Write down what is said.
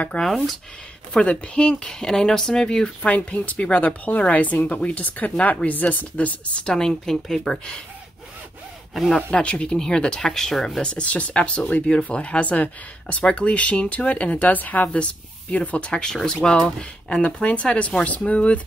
Background. For the pink, and I know some of you find pink to be rather polarizing, but we just could not resist this stunning pink paper. I'm not sure if you can hear the texture of this. It's just absolutely beautiful. It has a sparkly sheen to it, and it does have this beautiful texture as well. And the plain side is more smooth.